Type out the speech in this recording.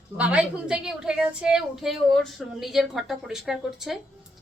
বাবাই ঘুম থেকে উঠে গেছে, উঠে ওর নিজের ঘরটা পরিষ্কার করছে।